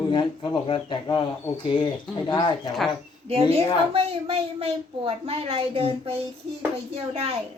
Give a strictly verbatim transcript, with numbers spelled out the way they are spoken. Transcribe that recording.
งั้นเขาบอกว่าแต่ก็โอเคใช้ได้แต่ว่า เดี๋ยวนี้เขาไม่ไม่ไม่ปวดไม่อะไรเดินไปขี้ไปเยี่ยวได้